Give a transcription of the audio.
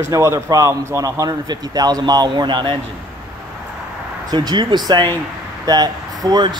There's no other problems on a 150,000 mile worn out engine. So Jude was saying that Ford